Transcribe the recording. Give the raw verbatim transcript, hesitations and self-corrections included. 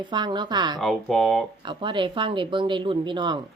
ฟังเนาะค่ะ เอาพอ เอาพอได้ฟังได้เบิ่งได้รุ่นพี่น้อง